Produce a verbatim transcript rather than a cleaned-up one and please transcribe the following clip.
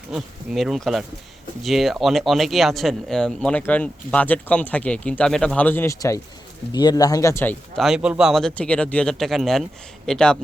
Maroon colour, যে অনেক অনেকেই আছেন মনে করেন বাজেট কম থাকে কিন্তু আমি একটা ভালো জিনিস চাই, বিয়ের লেহেঙ্গা চাই, তো আমি বলবো আমাদের থেকে এটা দুই হাজার টাকা নেন। এটা।